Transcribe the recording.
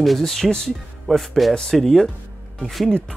Não existisse, o FPS seria infinito.